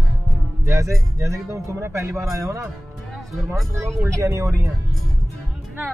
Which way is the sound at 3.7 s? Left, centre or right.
Right.